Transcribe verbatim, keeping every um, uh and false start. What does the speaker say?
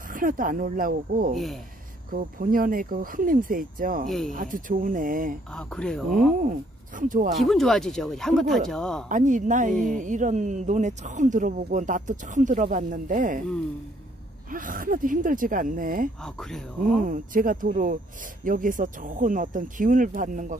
하나도 안 올라오고 예. 그 본연의 그 흙냄새 있죠. 예, 예. 아주 좋으네. 아, 그래요? 음, 참 좋아. 기분 좋아지죠. 그죠? 향긋하죠. 아니 나 예. 이, 이런 논에 처음 들어보고 나 또 처음 들어봤는데 음. 하나도 힘들지가 않네. 아, 그래요? 음, 제가 도로 여기에서 좋은 어떤 기운을 받는 것.